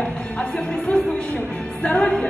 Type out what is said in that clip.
А всем присутствующим здоровья.